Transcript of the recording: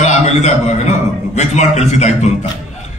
ಆಮೇಲಿಂದ ಏನೋ ವೆಜ್ ಮಾಡಿ ಕಳಿಸಿದಾಯ್ತು ಅಂತ.